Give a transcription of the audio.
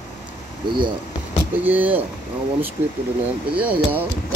But yeah, I don't want to script it or nothing. But yeah, y'all.